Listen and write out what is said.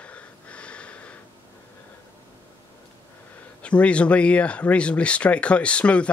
It's reasonably straight cut. It's smooth.